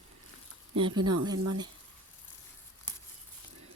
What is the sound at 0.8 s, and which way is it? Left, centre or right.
Speech, centre.